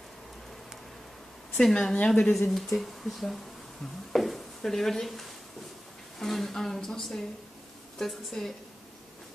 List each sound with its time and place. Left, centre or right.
1.6 s speech: centre
2.0 s a woman's voice: centre
2.5 s a woman's voice: centre